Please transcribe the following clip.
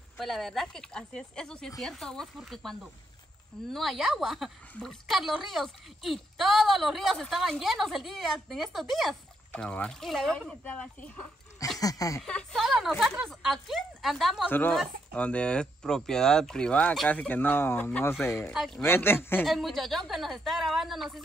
Pues la verdad que así es, eso sí es cierto, vos, porque cuando no hay agua, buscar los ríos, y todos los ríos estaban llenos el día, en estos días. Cabal. Y la verdad está vacío. Solo nosotros aquí andamos. Solo donde es propiedad privada, casi que no se meten. El muchachón que nos está grabando nos hizo